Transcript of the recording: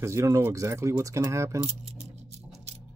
Because you don't know exactly what's going to happen.